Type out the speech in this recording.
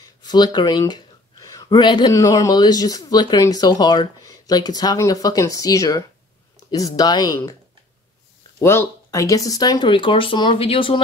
Flickering. Red and normal is just flickering so hard. It's like it's having a fucking seizure. It's dying. Well, I guess it's time to record some more videos when